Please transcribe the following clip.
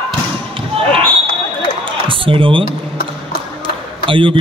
Side over. IOB.